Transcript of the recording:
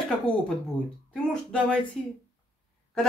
Какой опыт будет? Ты можешь туда войти. Когда